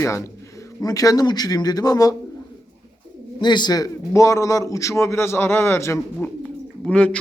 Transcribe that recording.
Yani. Bunu kendim uçurayım dedim ama neyse, bu aralar uçuma biraz ara vereceğim. Bunu.